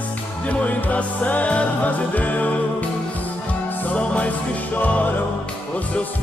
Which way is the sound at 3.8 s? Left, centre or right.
Left.